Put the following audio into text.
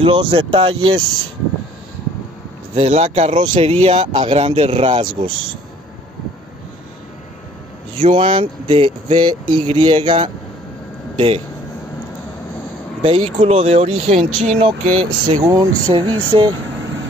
Los detalles de la carrocería a grandes rasgos. Yuan de BYD. Vehículo de origen chino que, según se dice,